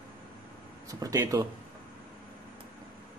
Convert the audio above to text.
Seperti itu.